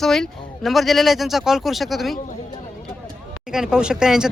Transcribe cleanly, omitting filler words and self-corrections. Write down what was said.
होईल. नंबर दिलेला आहे त्यांचा, कॉल करू शकता तुम्ही. ठिकाणी पाहू शकता यांच्या.